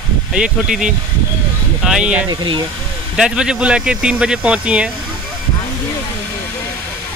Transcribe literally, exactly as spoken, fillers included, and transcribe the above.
ये छोटी दी आई है, देख रही है। दस बजे बुला के तीन बजे पहुंची हैं।